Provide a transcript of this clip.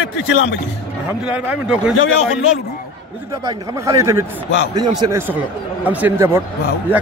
Ci làmb ji. Alhamdulilah rabbil alamin. Donc yow yaa waxoon loolu du. Résultat baa ngi, xam nga xale yi tamit. Waaw. Dañu am seen ay soxla, am seen njaboot. Waaw.